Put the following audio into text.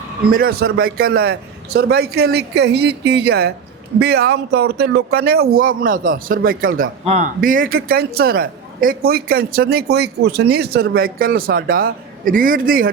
میرا سروائیکل ہے۔ سروائیکل اک ایہی جیہی چیز ہے وی عام طور تے لوکاں نے ہوا بناتا سروائیکل دا وی ایہہ اک کینسر ہے۔ ایہہ کوئی کینسر نہیں، کوئی کچھ نہیں۔ سروائیکل ساڈا ریڑھ دی۔